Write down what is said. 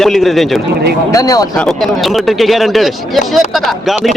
पलीकडे त्यांच्याकडे. धन्यवाद. हा, 100% गॅरंटेड. 101%. गाव.